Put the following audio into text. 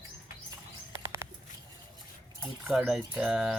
दूध काढायचा.